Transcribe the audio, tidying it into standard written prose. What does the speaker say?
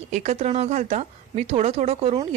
एकत्र न घालता मी थोडं थोडं करून.